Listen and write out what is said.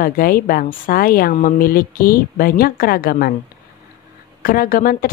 Sebagai bangsa yang memiliki banyak keragaman. Keragaman.